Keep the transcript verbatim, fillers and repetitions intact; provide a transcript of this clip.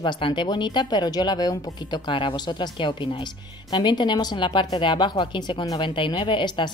Bastante bonita, pero yo la veo un poquito cara. ¿Vosotras qué opináis? También tenemos en la parte de abajo a quince con noventa y nueve estas.